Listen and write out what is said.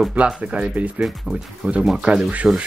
O plasă care e pe display. Uite, uite cum cade ușor, ușor.